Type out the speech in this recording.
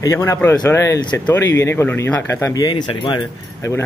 Ella es una profesora del sector y viene con los niños acá también y salimos a algunas.